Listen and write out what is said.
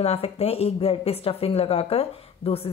बना सकते हैं। एक ब्रेड पे स्टफिंग लगाकर दूसरी।